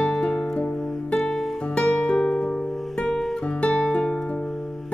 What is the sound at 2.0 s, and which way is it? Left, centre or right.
Music, centre.